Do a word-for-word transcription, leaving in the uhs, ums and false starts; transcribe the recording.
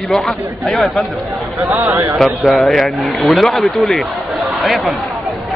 لوحة؟ أيوه يا فندم. طب ده يعني واللوحه بتقول إيه؟ أيوه يا فندم.